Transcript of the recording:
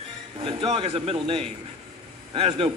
The dog has a middle name. Has no.